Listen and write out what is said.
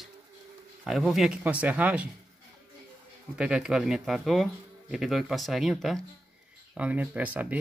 Aí eu vou vir aqui com a serragem. Vou pegar aqui o alimentador, bebedor de passarinho, tá? Dá um alimento para essa abelha.